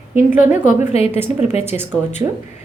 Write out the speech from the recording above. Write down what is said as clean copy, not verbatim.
ఇంట్లోనే గోబీ ఫ్రైడ్ రైస్ని ప్రిపేర్ చేసుకోవచ్చు.